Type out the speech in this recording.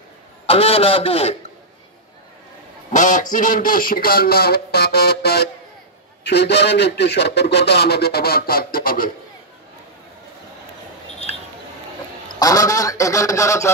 থামিয়ে না দিয়ে বা অ্যাক্সিডেন্টের শিকার না হওয়া যায়, সেই ধরনের একটি সতর্কতা আমাদের আবার থাকতে হবে। আমাদের এখানে যারা